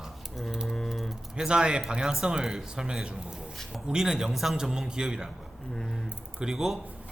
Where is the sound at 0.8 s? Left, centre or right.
Centre.